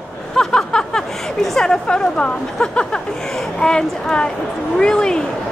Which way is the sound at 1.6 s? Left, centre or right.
Centre.